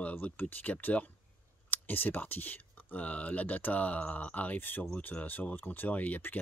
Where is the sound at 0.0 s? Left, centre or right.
Left.